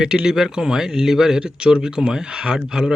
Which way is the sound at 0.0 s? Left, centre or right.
Centre.